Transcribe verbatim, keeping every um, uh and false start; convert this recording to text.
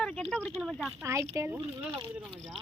ஒரு கெண்டை பிடிக்கணும் மச்சான். வாய்ப்பே இல்லை.